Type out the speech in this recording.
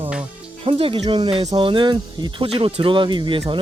현재 기준에서는 이 토지로 들어가기 위해서는